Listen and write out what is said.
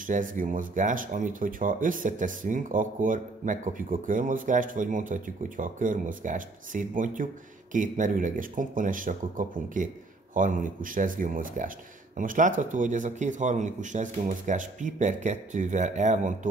Rezgőmozgás, amit hogyha összeteszünk, akkor megkapjuk a körmozgást, vagy mondhatjuk, hogy ha a körmozgást szétbontjuk két merőleges komponensre, akkor kapunk két harmonikus rezgőmozgást. Na most látható, hogy ez a két harmonikus rezgőmozgás pi per 2-vel el van.